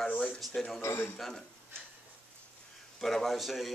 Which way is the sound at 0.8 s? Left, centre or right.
Left.